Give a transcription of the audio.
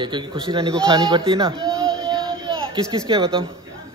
क्योंकि खुशी रानी को खानी पड़ती है ना। किस किस के बताओ?